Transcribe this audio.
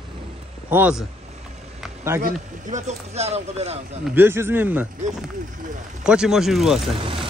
Hozir. 29,5 qilib beramiz. 500 mingmi? 500 ming tushib beramiz. Qocha mashina yuryapsiz aka?